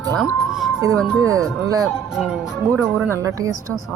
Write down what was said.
இது வந்து நல்ல ஊற ஊற நல்லா டேஸ்ட்டாக.